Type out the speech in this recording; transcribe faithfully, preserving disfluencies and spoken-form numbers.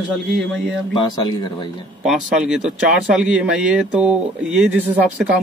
साल की E M I है आपकी? पाँच साल की करवाई है। पाँच साल की, तो चार साल की E M I है। तो ये जिस हिसाब से काम।